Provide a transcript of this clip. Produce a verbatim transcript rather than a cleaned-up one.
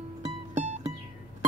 (no speech)